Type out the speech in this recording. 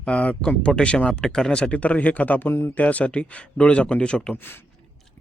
Potassium Uptake करण्यासाठी. तर हे खत आपण त्यासाठी डोळे झाकून देऊ शकतो.